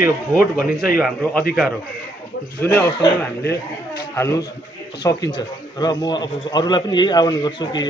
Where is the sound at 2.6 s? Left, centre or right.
Centre.